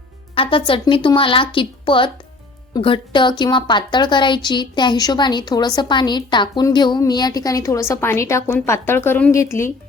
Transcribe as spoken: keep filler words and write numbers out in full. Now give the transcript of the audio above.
आता चटणी तुम्हाला कितपत घट्ट किंवा पातळ करायची त्या हिशोबाने थोडंसं पाणी टाकून घेऊ. मी या ठिकाणी थोडंसं पाणी टाकून पातळ करून घेतली.